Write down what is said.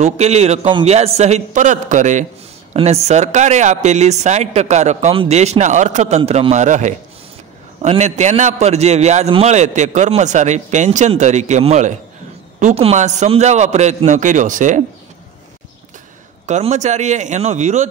રોકેલી રકમ વ્યાજ સહિત પરત કરે અને સરકારે આપેલી 60% રકમ દેશના અર્થતંત્રમાં રહે અને તેના પર જે વ્યાજ મળે તે કર્મચારી પેન્શન તરીકે મળે. ટૂંકમાં સમજાવવા પ્રયત્ન કર્યો છે. કર્મચારીએ એનો વિરોધ.